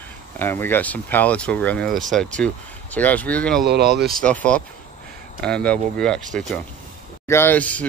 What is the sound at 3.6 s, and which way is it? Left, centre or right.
Speech, right.